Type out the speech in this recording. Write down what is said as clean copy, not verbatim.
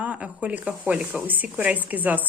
Холіка Холіка, усі корейські засоби.